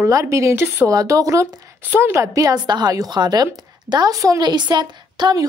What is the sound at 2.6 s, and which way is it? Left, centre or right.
Speech, right.